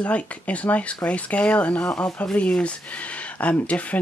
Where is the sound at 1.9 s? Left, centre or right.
Centre.